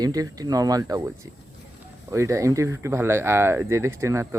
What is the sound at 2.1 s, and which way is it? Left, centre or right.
Speech, centre.